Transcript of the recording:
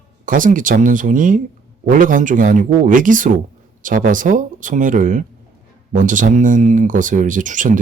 가슴깃 잡는 손이 원래 가는 쪽이 아니고 외깃으로 잡아서 소매를 먼저 잡는 것을 이제.